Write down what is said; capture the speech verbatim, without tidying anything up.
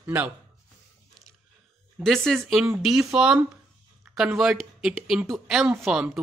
Now this is in D form, convert it into M form. To